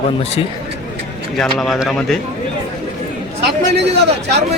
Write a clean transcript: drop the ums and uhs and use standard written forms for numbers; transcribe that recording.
पण म्हशी जालना बाजारामध्ये. 7 महिन्याची दादा, 4 महिने.